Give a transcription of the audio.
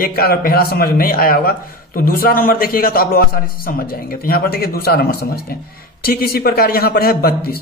एक का अगर पहला समझ नहीं आया होगा तो दूसरा नंबर देखिएगा तो आप लोग आसानी से समझ जाएंगे। तो यहाँ पर देखिए दूसरा नंबर समझते हैं। ठीक इसी प्रकार यहाँ पर है 32।